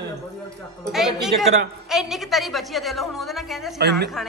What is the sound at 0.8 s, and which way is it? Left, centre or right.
A woman's voice, centre.